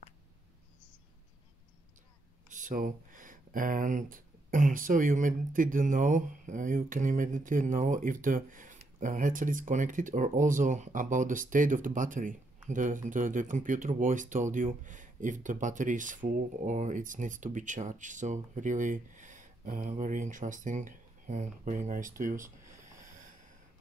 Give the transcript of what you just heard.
So you immediately know, you can immediately know if the headset is connected, or also about the state of the battery. The computer voice told you if the battery is full or it needs to be charged. So really very interesting and very nice to use.